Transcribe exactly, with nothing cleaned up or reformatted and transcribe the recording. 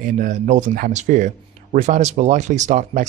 In the Northern Hemisphere, refiners will likely start.